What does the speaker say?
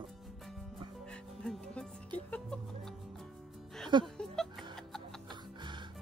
なんてますよ。